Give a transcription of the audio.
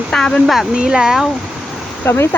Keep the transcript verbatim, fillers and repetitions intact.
ตาเป็นแบบนี้แล้ว เราไม่